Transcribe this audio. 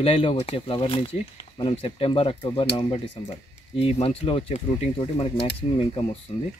జూలైలో వచ్చే ఫ్లవర్ నుంచి మనం September, October, November, December ఈ మంత్స్లో వచ్చే ఫ్రూటింగ్ తోటి మనకి మ్యాక్సిమం ఇన్కమ్ వస్తుంది.